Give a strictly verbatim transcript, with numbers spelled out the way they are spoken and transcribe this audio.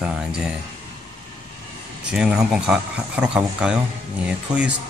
자, 이제 주행을 한번 가, 하러 가볼까요? 예, 토이.